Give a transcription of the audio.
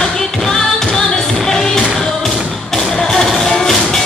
You're not gonna say no.